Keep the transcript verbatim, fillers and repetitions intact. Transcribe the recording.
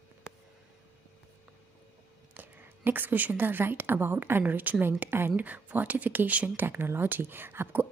Next question था write about enrichment and fortification technology. आपको।